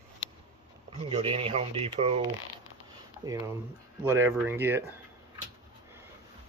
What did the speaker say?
You can go to any Home Depot, you know, whatever, and get.